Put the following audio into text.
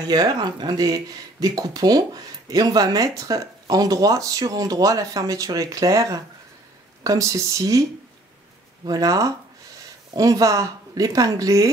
Un des coupons, et on va mettre endroit sur endroit la fermeture éclair, comme ceci. Voilà. On va l'épingler.